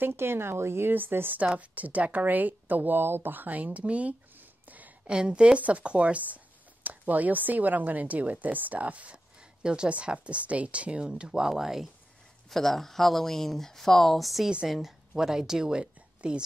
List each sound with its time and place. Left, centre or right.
0.0 s speech: right
0.9 s speech: right
1.5 s speech: right
4.4 s a sound: right
5.0 s speech: centre
12.4 s speech: centre; by 16.4 s right